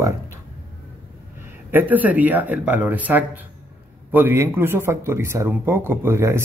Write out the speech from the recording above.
Cuarto. Este sería el valor exacto. Podría incluso factorizar un poco. Podría decir